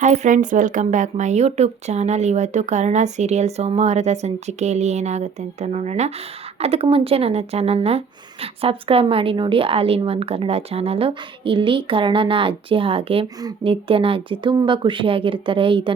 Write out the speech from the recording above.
Hi friends, welcome back my YouTube channel. ಇವತ್ತು Karna serial ಸೋಮವಾರದ ಸಂಚಿಕೆಯಲ್ಲಿ ಏನಾಗುತ್ತೆ ಅಂತ ನೋಡೋಣ. ಅದಕ್ಕೆ ಮುಂಚೆ ನನ್ನ ಚಾನಲ್ನ ಸಬ್ಸ್ಕ್ರೈಬ್ ಮಾಡಿ ನೋಡಿ, all in one Kannada channel. ಇಲ್ಲಿ ಕರ್ಣನ ಅಜ್ಜಿ ಹಾಗೆ ನಿತ್ಯನ ಅಜ್ಜಿ ತುಂಬ ಖುಷಿಯಾಗಿರ್ತಾರೆ. ಇದನ್ನು.